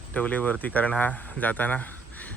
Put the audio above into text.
ठेवले वरती, कारण हा जाताना.